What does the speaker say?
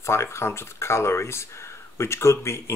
500 calories, which could be